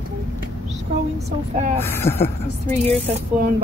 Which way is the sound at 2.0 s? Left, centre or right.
Centre.